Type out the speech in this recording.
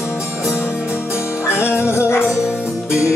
En gelök.